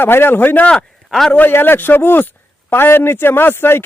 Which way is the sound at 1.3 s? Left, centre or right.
Left.